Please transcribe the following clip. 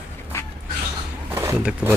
তো দেখতে।